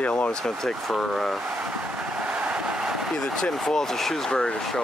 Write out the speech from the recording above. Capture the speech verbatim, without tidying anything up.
See how long it's going to take for uh, either Tinton Falls or Shrewsbury to show.